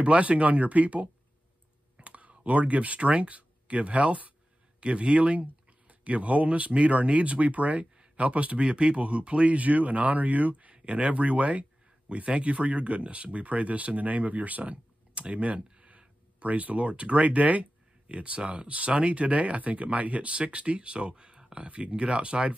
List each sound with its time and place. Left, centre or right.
0.0 s speech: right